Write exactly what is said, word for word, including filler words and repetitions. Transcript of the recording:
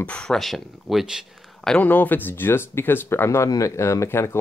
Compression, which I don't know if it's just because I'm not a mechanical.